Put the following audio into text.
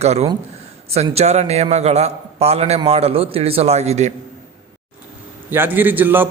ಸಂಚಾರ ನಿಯಮಗಳ ಪಾಲನೆ ಮಾಡಲು ತಿಳಿಸಲಾಗಿದೆ. ಯಾದಗಿರಿ ಜಿಲ್ಲಾ.